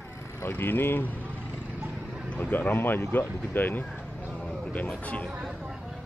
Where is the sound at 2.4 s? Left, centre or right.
Left.